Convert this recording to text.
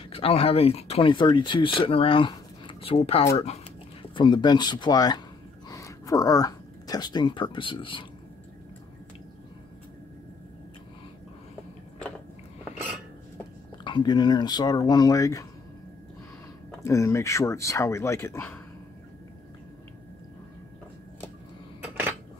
I don't have any 2032 sitting around, so we'll power it from the bench supply for our testing purposes. Get in there and solder one leg and then make sure it's how we like it.